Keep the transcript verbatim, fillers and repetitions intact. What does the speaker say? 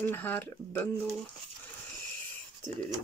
In haar bundel.